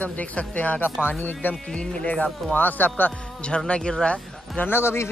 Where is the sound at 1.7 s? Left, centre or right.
Centre.